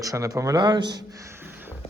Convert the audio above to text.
Якщо не помиляюсь.